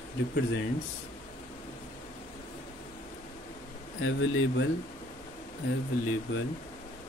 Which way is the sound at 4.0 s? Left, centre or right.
Left.